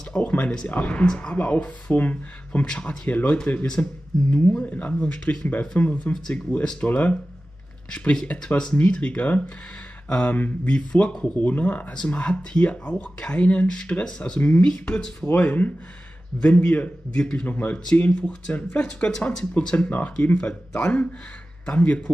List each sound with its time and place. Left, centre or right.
0.1 s a sound: left
0.7 s speech: left
2.6 s speech: centre
3.1 s speech: left
15.2 s speech: left